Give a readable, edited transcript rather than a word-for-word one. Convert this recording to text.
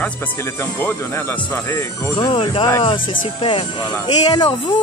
Parce qu'elle est en gold, on est à la soirée gold. Gold, oh, c'est super. Voilà. Et alors vous,